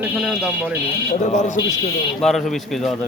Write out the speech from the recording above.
দাম বলেনি। 1220 করে। 1220 কেজি দেওয়া যাবে।